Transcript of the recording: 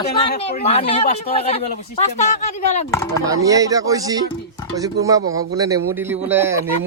নেমু 5 টকাকে দিব লাগিব। 5 টকাকে দিব লাগিব। মামীয়ে এতিয়া কৈছে কুৰ্মা বংশক বোলে নেমু দিলি বোলে নেমু।